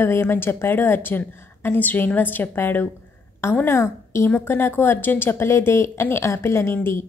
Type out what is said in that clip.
వేయమని చెప్పాడు అర్జున్ అని శ్రీనివాస్ చెప్పాడు. అవునా, ఈ ముక్క నాకు అర్జున్ చెప్పలేదే అని యాపిల్ అనింది.